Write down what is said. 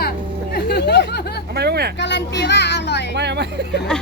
เอาไหมบ้างแม่ การันตีว่าอร่อย เอาไหมเอาไหม